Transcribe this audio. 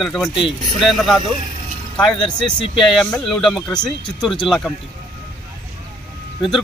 సురేంద్రనాథ్, కార్యదర్శి, CPIML new democracy Chittoor జిల్లా committee. వెదురు.